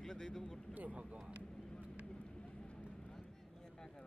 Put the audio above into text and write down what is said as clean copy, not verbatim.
ଦେଇଦେବୁ ଗୋଟେ। ଭଗବାନ।